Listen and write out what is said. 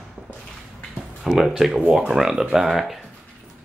I'm going to take a walk around the back.